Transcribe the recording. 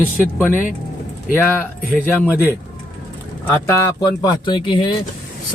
निश्चितपणे या ह्याच्यामध्ये आता आपण पाहतोय की हे.